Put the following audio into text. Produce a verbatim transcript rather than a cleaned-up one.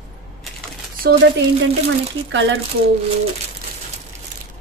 So that ఏంటంటే మనకి colour పోవు.